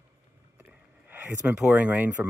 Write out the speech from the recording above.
It's been pouring rain for